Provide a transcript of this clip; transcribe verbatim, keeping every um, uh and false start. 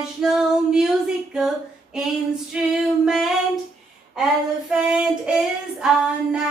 National musical instrument. Elephant is our